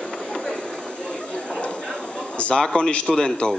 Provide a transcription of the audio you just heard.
Zákony študentov.